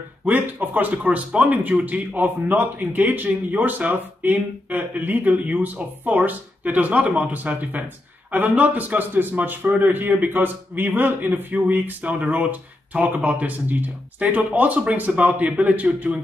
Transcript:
With, of course, the corresponding duty of not engaging yourself in illegal use of force that does not amount to self-defense. I will not discuss this much further here because we will, in a few weeks down the road, talk about this in detail. Statehood also brings about the ability to